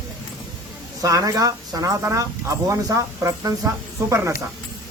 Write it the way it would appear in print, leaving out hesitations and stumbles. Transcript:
సానగ, సనాతన, అభువనస, ప్రత్నంస, సుపర్ణస.